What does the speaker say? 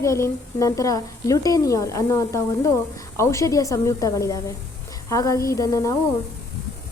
ನಂತರ ಲ್ಯುಟೇನಿಯಾಲ್ ಅನ್ನುವಂಥ ಒಂದು ಔಷಧಿಯ ಸಂಯುಕ್ತಗಳಿದ್ದಾವೆ. ಹಾಗಾಗಿ ಇದನ್ನು ನಾವು.